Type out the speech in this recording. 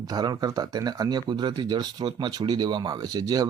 ધારણ કરતા તેને અન્ય કુદરતી જળ સ્ત્રોતમાં છોડી દેવામાં આવે છે, જે હવે.